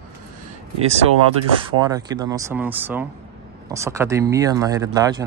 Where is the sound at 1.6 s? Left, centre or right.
Centre.